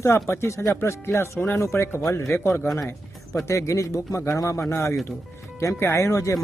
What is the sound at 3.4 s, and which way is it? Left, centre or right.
Speech, left.